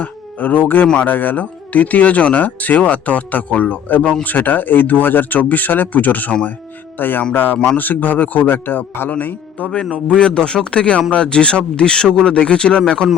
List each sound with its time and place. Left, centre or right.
0.0 s speech: left
9.9 s speech: left